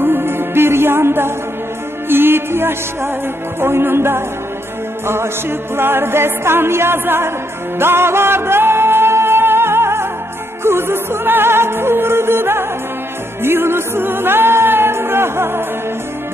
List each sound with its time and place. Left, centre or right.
0.0 s music: right